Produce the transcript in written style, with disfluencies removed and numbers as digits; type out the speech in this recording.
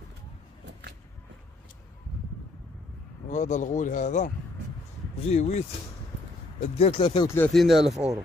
وهذا الغول هذا V8 دير 33,000 اورو.